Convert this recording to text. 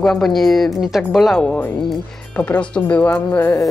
Bo nie, mi tak bolało i po prostu byłam.